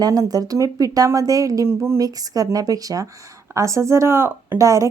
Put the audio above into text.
त्यानंतर तुम्ही पिठामध्ये लिंबू मिक्स करण्यापेक्षा असं जर डायरेक्ट.